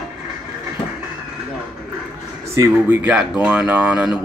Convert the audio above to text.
See what we got going on on the